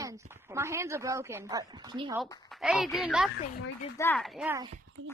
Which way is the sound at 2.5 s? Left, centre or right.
Centre.